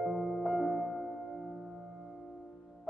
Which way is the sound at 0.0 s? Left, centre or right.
Centre.